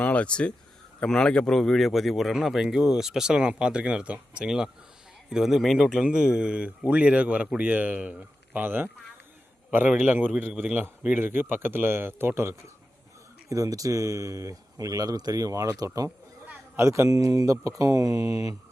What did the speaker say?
நாள் ஆச்சு. ரொம்ப நாளைக்கு அப்புறம் வீடியோ பதிவு போடுறோம்னா அப்போ எங்கேயோ ஸ்பெஷலாக நான் பார்த்துருக்கேன்னு அர்த்தம், சரிங்களா? இது வந்து மெயின் ரோட்லேருந்து உள் ஏரியாவுக்கு வரக்கூடிய பாதை. வர்ற வழியில் அங்கே ஒரு வீடு இருக்குது பார்த்தீங்களா? வீடு இருக்குது, பக்கத்தில் தோட்டம் இருக்குது. இது வந்துட்டு உங்களுக்கு எல்லாருக்கும் தெரியும், வாழைத்தோட்டம். அதுக்கு அந்த பக்கம்.